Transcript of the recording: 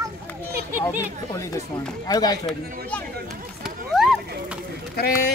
I'll give only this one. Are you guys ready? Three.